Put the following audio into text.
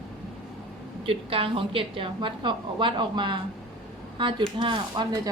จุดกลางของเกล็ดจะวัดออกมา 5.5 วัดเลยจ้ะ